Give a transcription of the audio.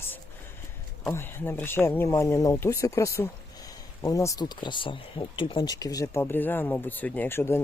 Ой, не обращаю внимания на оту всю красу. Бо у нас тут краса. Тюльпанчики вже пообрізаю, мабуть, сьогодні. Якщо.